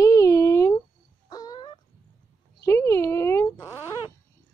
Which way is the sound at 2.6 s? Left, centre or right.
Centre.